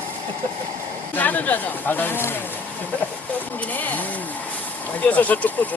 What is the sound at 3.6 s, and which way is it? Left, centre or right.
Speech, left.